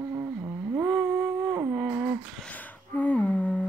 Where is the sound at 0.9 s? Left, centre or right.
Right.